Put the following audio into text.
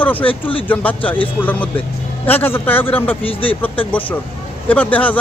1541 জন বাচ্চা এই স্কুলটার মধ্যে। 1000 টাকা করে আমরা ফিস দিই প্রত্যেক বছর। এবার দেখা যায়।